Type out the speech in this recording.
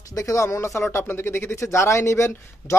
দেখে দাও, আমি ওড়না সালোয়ারটা আপনাদেরকে দেখিয়ে দিচ্ছি। যারাই নেবেন।